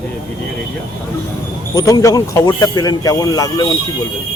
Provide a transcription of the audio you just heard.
যে বিডিএর এরিয়া। প্রথম যখন খবরটা পেলেন কেমন লাগলো এবং কি বলবেন?